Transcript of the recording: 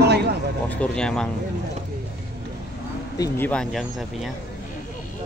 Posturnya emang tinggi panjang sapinya.